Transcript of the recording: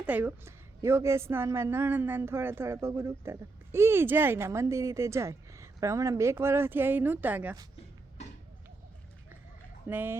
આવ્યો યોગેશના અને મારા નણંદના થોડા થોડા પગું દુખતા હતા. એ જાય ના મંદિર રીતે જાય, પણ હમણાં 2 વર્ષથી એ નહોતા ગયા ને.